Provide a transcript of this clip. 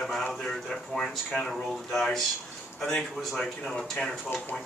Out of there at that point. It's kind of rolled the dice. I think it was like, a 10 or 12 point